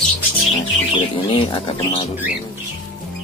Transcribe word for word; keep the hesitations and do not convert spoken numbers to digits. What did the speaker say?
Nah, si Juret ini agak pemalu dia.